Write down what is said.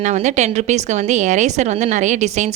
நான் வந்து 10 ருபீஸ்க்கு வந்து எரேசர் வந்து நிறைய டிசைன்ஸ்.